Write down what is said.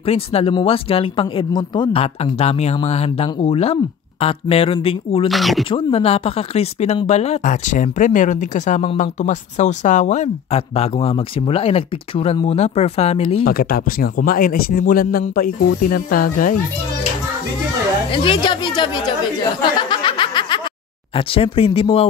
Prince na lumuwas galing pang Edmonton. At ang dami ang mga handang ulam. At meron ding ulo ng lechon na napaka-crispy ng balat. At syempre meron din kasamang Mang Tomas na sausawan. At bago nga magsimula ay nagpicturan muna per family. Pagkatapos nga kumain ay sinimulan ng paikutin ng tagay. Video ba yan? Video, video, video, video. At syempre hindi mawawala